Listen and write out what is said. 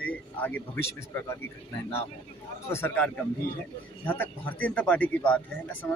आगे भविष्य में इस प्रकार की घटनाएं ना हो, उस पर सरकार गंभीर है। जहाँ तक भारतीय जनता पार्टी की बात है, मैं समझ।